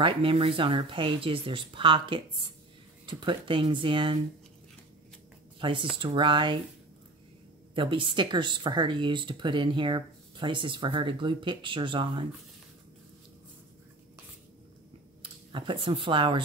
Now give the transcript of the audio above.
Write memories on her pages. There's pockets to put things in, places to write. There'll be stickers for her to use to put in here, places for her to glue pictures on. I put some flowers.